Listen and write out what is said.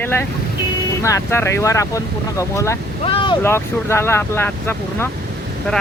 आहे पूर्ण आजचा रविवार आपण पूर्ण गमवला. ब्लॉग शूट झाला आपला आजचा पूर्ण. तर.